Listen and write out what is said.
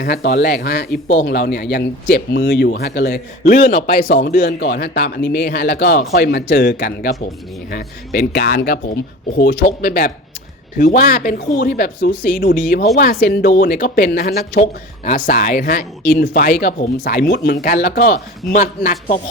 ฮะตอนแรกฮะอิปโป้ของเราเนี่ยยังเจ็บมืออยู่ฮะก็เลยเลื่อนออกไป 2 เดือนก่อนฮะตามอนิเมะฮะแล้วก็ค่อยมาเจอกันครับผมนี่ฮะเป็นการครับผมโอ้โหชกได้แบบ ถือว่าเป็นคู่ที่แบบสูสีดูดี เพราะว่าเซนโดเนี่ยก็เป็นนะฮะนักชกสายนะฮะ infight ครับผมสายมุดเหมือนกัน แล้วก็หมัดหนักพ